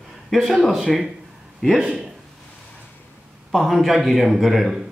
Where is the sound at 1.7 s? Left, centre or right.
Centre.